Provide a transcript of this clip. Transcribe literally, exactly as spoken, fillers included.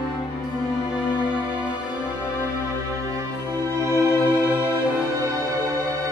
(no speech)